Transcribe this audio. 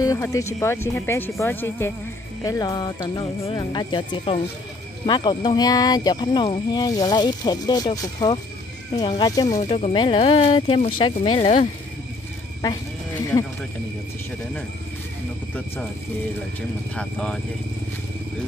Họ tự chỉ bỏ chỉ hay bé chỉ bỏ chỉ chứ bé lò tao nó hướng ai cho chỉ còn má còn đông ha cho khách nồng ha giờ lại ít thịt để cho cụ phô bây giờ ra cho mua cho cụ mẹ lỡ thêm một sai cụ mẹ lỡ bay. Nhà trong tôi cho nên được sẽ đến này nó cũng tốt rồi thì là trên một thả to chứ.